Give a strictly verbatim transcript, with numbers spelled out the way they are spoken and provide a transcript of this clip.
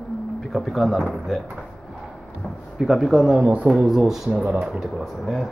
ピカピカになるんで、ピカピカになるのを想像しながら見てくださいね。